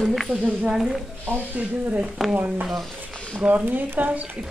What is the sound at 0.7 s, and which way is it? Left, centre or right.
Speech, centre.